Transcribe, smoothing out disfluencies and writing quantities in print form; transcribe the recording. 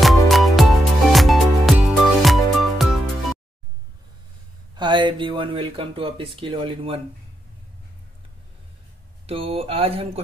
Hi everyone, welcome to Upskill All in One. तो आज हम।